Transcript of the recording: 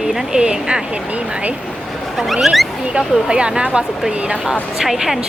นั่นเองอ่ะเห็นนี่ไหม ตรงนี้นี่ก็คือพญานาควาสุกรีนะคะ ใช้แทน